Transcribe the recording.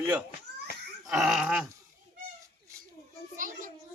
લ્યો. આ.